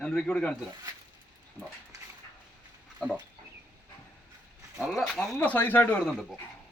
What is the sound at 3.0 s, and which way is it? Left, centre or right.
Chicken, centre.